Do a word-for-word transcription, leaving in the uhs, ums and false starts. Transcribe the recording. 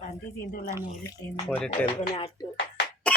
പന്തി ചീന്തുള്ള നൂലിട്ടേന്ന്. ഒരിട്ടേന്ന്. നാട്ടു.